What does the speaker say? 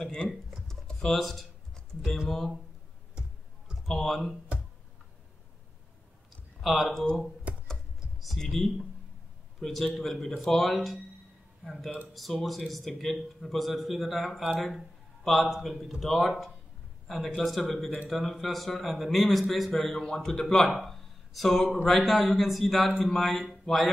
Again, first demo on ArgoCD, project will be default, and the source is the Git repository that I have added. Path will be the dot, and the cluster will be the internal cluster, and the namespace where you want to deploy. So right now you can see that in my